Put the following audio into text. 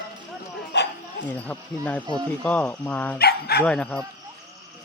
นี่นะครับพี่นายโพธิก็มาด้วยนะครับ